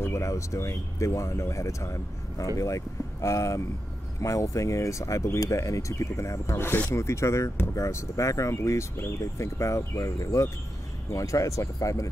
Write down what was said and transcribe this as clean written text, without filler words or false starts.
What I was doing, they want to know ahead of time. I'll be like, my whole thing is I believe that any two people can have a conversation with each other, regardless of the background, beliefs, whatever they think about, whatever they look. You want to try it? It's like a 5-minute.